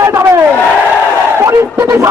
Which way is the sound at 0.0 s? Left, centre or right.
Right.